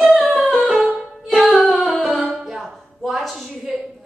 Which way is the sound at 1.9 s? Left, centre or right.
Centre.